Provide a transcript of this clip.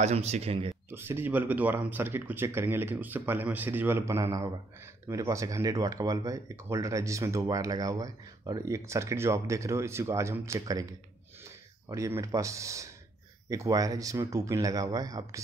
आज हम सीखेंगे। तो सीरीज बल्ब के द्वारा हम सर्किट को चेक करेंगे, लेकिन उससे पहले हमें सीरीज बल्ब बनाना होगा। तो मेरे पास एक 100 वाट का बल्ब है, एक होल्डर है जिसमें दो वायर लगा हुआ है और एक सर्किट जो आप देख रहे हो इसी को आज हम चेक करेंगे। और ये मेरे पास एक वायर है जिसमें 2 पिन लगा हुआ है। आप किसी